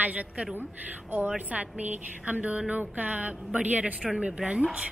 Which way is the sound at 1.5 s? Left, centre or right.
Right.